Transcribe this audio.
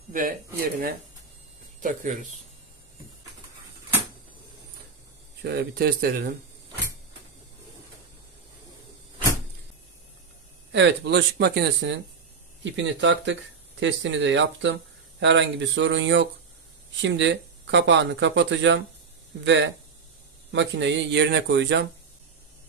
Ve yerine takıyoruz. Şöyle bir test edelim. Evet, bulaşık makinesinin ipini taktık. Testini de yaptım. Herhangi bir sorun yok. Şimdi kapağını kapatacağım ve makineyi yerine koyacağım.